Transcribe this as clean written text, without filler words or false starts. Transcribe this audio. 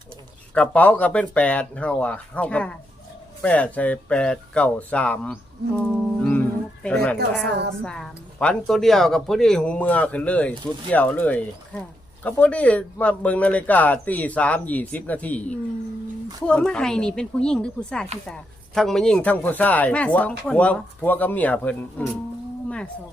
กระเป๋าก็เป็น8เฮาอ่ะเฮาก็ ค่ะ แปดใส่893 อ๋อ เท่านั้น 893 ฝันตัวเดียวกับพอดีหูเมือขึ้นเลย สุดเดียวเลย ค่ะ ก็พอดีมาเบิ่งนาฬิกาตี 3:20 นาที ผู้เอามาให้นี่เป็นผู้หญิงหรือผู้ชายคุณตา ทั้งแม่ยิ่งทั้งผู้ชาย มาสองคน ผัว เหรอ ผัวกับเมียเพิ่น อ๋อมาสอง